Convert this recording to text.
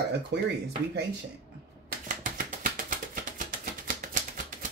Aquarius, be patient.